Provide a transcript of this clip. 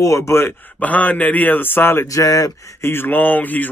But behind that, he has a solid jab. He's long. He's